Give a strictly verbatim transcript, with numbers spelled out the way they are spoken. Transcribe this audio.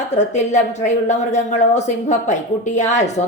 ഗാത്രത്തിൽ ദംഷ്ട്രയുള്ള മൃഗങ്ങളോ Simha പൈക്കുട്ടിയാൽ.